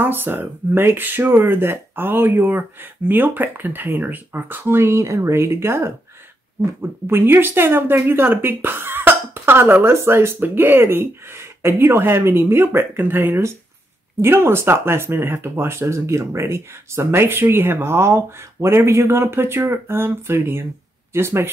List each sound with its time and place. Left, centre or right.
0.0 s speech: right